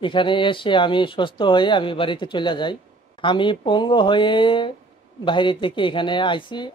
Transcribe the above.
এখানে এসে আমি সুস্থ হয়ে আমি বাড়িতে চলে যাই। আমি পঙ্গু হয়ে বাইরে থেকে এখানে আইছি।